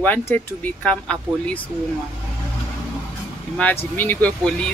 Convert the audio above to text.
Wanted to become a police woman. Imagine mi nikuwe police.